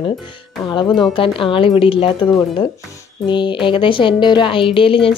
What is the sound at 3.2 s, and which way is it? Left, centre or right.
Speech, centre.